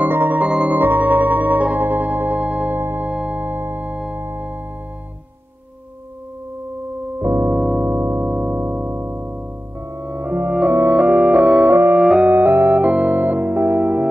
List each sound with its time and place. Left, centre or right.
0.0 s music: right
2.7 s music: right
3.1 s music: right
3.4 s music: right
7.2 s organ: right
7.5 s organ: centre
7.8 s music: right
8.3 s music: right
10.7 s organ: right
11.0 s organ: right
12.0 s music: right
12.3 s keyboard: right
12.8 s music: right